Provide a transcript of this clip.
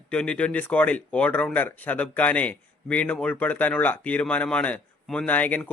ട്വന്റി-20 സ്ക്വാഡിൽ allrounder Shadab ഖാനെ വീണ്ടും ഉൾപ്പെടുത്താനുള്ള തീരുമാനമാണ് മുൻ നായകൻ.